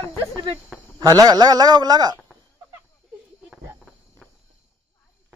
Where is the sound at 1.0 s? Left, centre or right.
Right.